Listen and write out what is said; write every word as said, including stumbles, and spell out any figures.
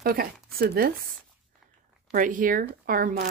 Okay, so this right here are my